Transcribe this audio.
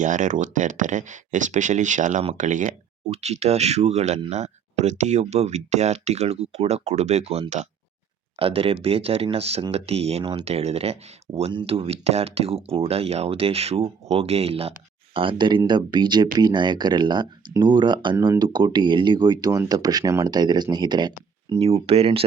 ಯಾರ್ಯಾರು ಓದ್ತಾ ಇರ್ತಾರೆ, ಎಸ್ಪೆಷಲಿ ಶಾಲಾ ಮಕ್ಕಳಿಗೆ ಉಚಿತ ಶೂಗಳನ್ನು ಪ್ರತಿಯೊಬ್ಬ ವಿದ್ಯಾರ್ಥಿಗಳಿಗೂ ಕೂಡ ಕೊಡಬೇಕು ಅಂತ. ಆದರೆ ಬೇಜಾರಿನ ಸಂಗತಿ ಏನು ಅಂತ ಹೇಳಿದ್ರೆ, ಒಂದು ವಿದ್ಯಾರ್ಥಿಗೂ ಕೂಡ ಯಾವುದೇ ಶೂ ಹೋಗೇ ಇಲ್ಲ. ಆದ್ದರಿಂದ ಬಿಜೆಪಿ ನಾಯಕರೆಲ್ಲ 111 ಕೋಟಿ ಎಲ್ಲಿಗೋಯ್ತು ಅಂತ ಪ್ರಶ್ನೆ ಮಾಡ್ತಾ ಇದ್ದಾರೆ ಸ್ನೇಹಿತರೆ. ನೀವು ಪೇರೆಂಟ್ಸ್.